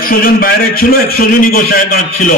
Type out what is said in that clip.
100 জন বাইরে ছিল, 100 জনই গোসাইগাঁ ছিল।